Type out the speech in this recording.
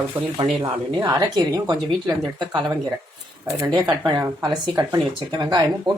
பொரியல் பண்ணிடலாம் அப்படின்னு. அரைக்கீரையும் கொஞ்சம் வீட்டில் இருந்து எடுத்த கலவங்கீரை, அது ரெண்டையும் கட் பண்ண அலசி கட் பண்ணி வச்சுருக்கேன். வெங்காயமும் போட்டு.